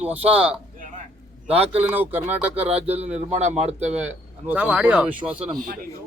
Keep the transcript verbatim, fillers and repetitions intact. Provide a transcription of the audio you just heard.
ಹೊಸ ದಾಖಲೆ ನಾವು ಕರ್ನಾಟಕ ರಾಜ್ಯದಲ್ಲಿ ನಿರ್ಮಾಣ ಮಾಡ್ತೇವೆ ಅನ್ನುವ ಸಂಪೂರ್ಣ ವಿಶ್ವಾಸ ನಮಗಿದೆ.